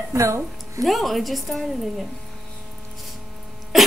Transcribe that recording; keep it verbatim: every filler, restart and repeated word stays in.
No. No, it just started again.